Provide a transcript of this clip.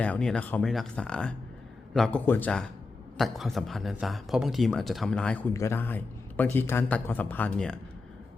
แล้วเนี่ยแล้วเขาไม่รักษา เราก็ควรจะตัดความสัมพันธ์นั้นซะ เพราะบางทีมันอาจจะทำร้ายคุณก็ได้ บางทีการตัดความสัมพันธ์เนี่ย